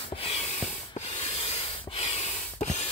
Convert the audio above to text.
(no speech)